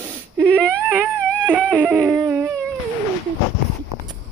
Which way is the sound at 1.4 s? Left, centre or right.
Centre.